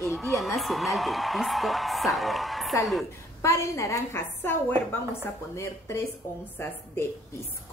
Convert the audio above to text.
El Día Nacional del Pisco Sour. ¡Salud! Para el naranja sour vamos a poner 3 onzas de pisco.